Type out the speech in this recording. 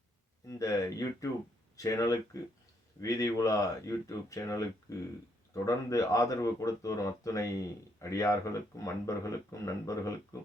இந்த யூடியூப் சேனலுக்கு, வீதி உலா யூடியூப் சேனலுக்கு தொடர்ந்து ஆதரவு கொடுத்து வரும் அத்துணை அடியார்களுக்கும் அன்பர்களுக்கும் நண்பர்களுக்கும்.